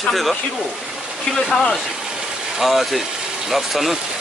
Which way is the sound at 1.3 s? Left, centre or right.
Centre.